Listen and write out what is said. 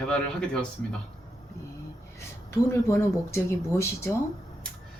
개발을 하게 되었습니다. 네. 돈을 버는 목적이 무엇이죠?